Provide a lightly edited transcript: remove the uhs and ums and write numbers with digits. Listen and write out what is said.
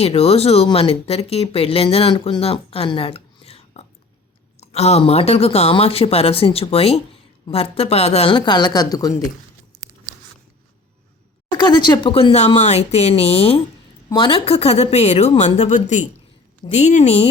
ఈరోజు మనిద్దరికీ పెళ్ళైందని అనుకుందాం అన్నాడు. ఆ మాటలకు కామాక్షి పరవశించిపోయి భర్త పాదాలను కళ్ళకద్దుకుంది. కథ చెప్పుకుందామా అయితేని మరొక కథ పేరు మందబుద్ధి. దీనిని